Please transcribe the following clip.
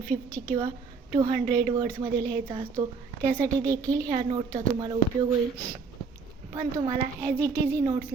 50 किंवा 200 वर्ड्समध्ये लिहायचा असतो, त्यासाठी देखील ह्या नोट्सचा तुम्हाला उपयोग होईल. पण तुम्हाला as it is he notes.